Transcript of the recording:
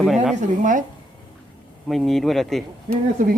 ไม่ได้นับ มีสวิงไหม ไม่มีด้วยละสิ นี่สวิง